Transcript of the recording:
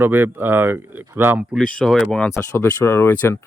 গ্রাম police সহ এবং answer সদস্যরা রয়েছেন।